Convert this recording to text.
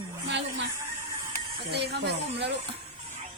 มาลูกมา ปกติเขาไม่อุ้มแล้วลูก